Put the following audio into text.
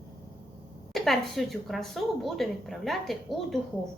Тепер всю цю красу буду відправляти у духовку.